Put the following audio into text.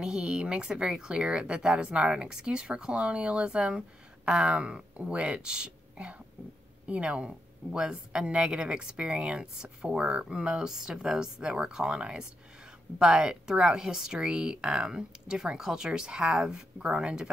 He makes it very clear that that is not an excuse for colonialism, which, you know, was a negative experience for most of those that were colonized. But throughout history, different cultures have grown and developed.